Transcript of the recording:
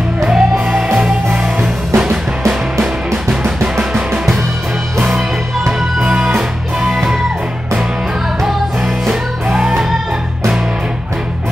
Rain.